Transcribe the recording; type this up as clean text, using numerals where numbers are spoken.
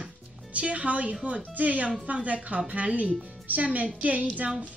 切好以后，这样放在烤盘里，下面垫一张。